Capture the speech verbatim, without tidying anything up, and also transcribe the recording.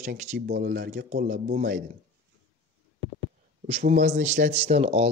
Kichik bolalarga qo'llab bo'lmaydi. Ushbu mazni ishlatishdan oldin.